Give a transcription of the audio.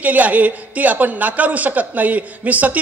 केली आहे ती आपण नाकारू शकत नाही. मी सती.